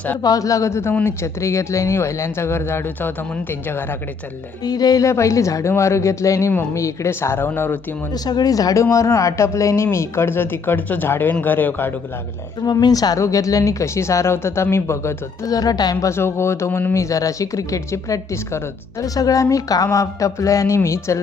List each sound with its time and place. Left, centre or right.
0.2 s a woman's voice: left
4.6 s speech: left
5.0 s speech: left
8.1 s speech: left
12.8 s speech: left
15.4 s speech: left
16.0 s speech: left